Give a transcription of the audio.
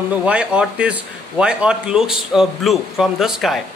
Why Earth looks blue from the sky.